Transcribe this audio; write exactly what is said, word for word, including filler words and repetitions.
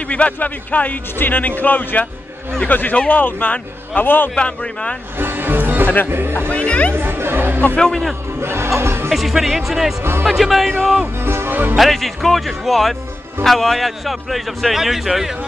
We've had to have him caged in an enclosure because he's a wild man, a wild Banbury man. And uh, What are you doing? I'm filming you. This is for the internet. What do you mean, oh? And there's his gorgeous wife. How are you? So pleased I'm seeing you two.